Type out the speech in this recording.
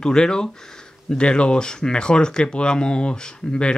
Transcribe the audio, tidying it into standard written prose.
Aventurero de los mejores que podamos ver.